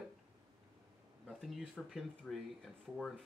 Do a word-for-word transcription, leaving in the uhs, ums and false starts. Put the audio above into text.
Nothing used for pin three, and four and